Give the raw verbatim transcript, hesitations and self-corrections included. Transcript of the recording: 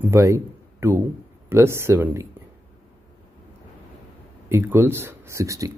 By two plus seven d equals sixty.